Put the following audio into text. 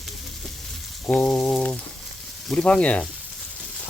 우리 방에.